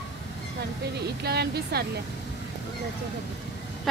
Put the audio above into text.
ఇట్లా కనిపిస్తారులే, ఇట్లా వచ్చేటప్పుడు.